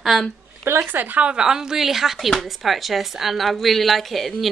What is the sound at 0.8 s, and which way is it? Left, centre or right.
Speech, right.